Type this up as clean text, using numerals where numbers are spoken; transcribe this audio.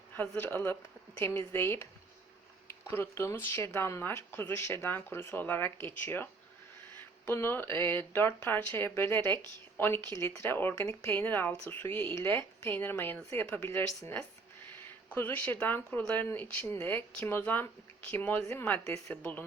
Hazır alıp temizleyip kuruttuğumuz şırdanlar kuzu şırdan kurusu olarak geçiyor. Bunu 4 parçaya bölerek 12 litre organik peynir altı suyu ile peynir mayanızı yapabilirsiniz. Kuzu şırdan kurularının içinde kimozin maddesi bulunuyor.